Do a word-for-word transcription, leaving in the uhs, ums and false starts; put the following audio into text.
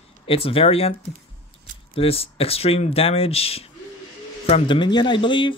It's a variant. This extreme damage from Dominion, I believe.